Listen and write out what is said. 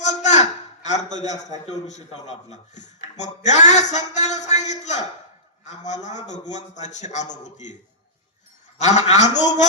बोलतात, अर्थ जास्त ह्याच्यावर विषय चालू आपला. मग त्या संतानं सांगितलं, आम्हाला भगवंताची अनुभूती आहे आणि अनुभव.